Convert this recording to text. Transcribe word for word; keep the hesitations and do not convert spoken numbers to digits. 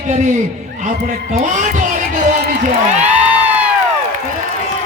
કરી, આપણે કવાંટ વાળી કરવાની છે.